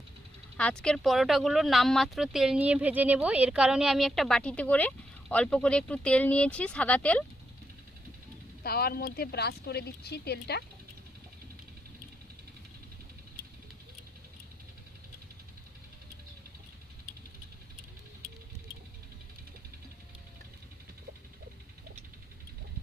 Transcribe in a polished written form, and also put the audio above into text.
আজকের পরোটাগুলোর নামমাত্র তেল নিয়ে ভেজে নেব। এর কারণে আমি একটা বাটিতে করে অল্প করে একটু তেল নিয়েছি, সাদা তেল। তাওয়ার মধ্যে ব্রাশ করে দিচ্ছি তেলটা।